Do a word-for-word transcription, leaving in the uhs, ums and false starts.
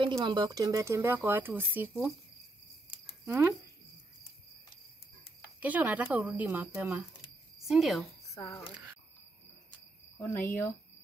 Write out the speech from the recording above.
Pendi mambo ya kutembea tembea kwa watu usiku. Hmm? Kesho unataka urudi mapema, si ndio? Sawa. Ona hiyo.